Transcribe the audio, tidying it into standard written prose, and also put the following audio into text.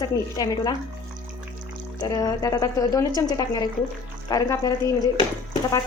चटणी टॅमॅटोला. तर त्यात आता 2च चमचे टाकणार आहे कूट, कारण का आपल्याला ती म्हणजे चपाती.